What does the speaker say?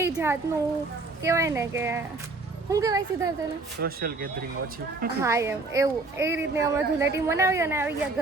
જાતનું કહેવાય ને કે શું કહેવાય સિદ્ધાર્થ એને? સોશિયલ ગેધરિંગ ઓછી. હા, એમ એવું એ રીતની અમે ધૂળેટી મનાવી અને આવી ગયા.